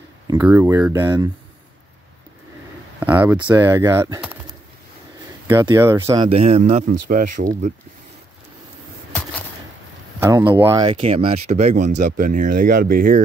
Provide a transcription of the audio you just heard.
And grew weird den. I would say I got the other side to him. Nothing special, but I don't know why I can't match the big ones up in here. They got to be here.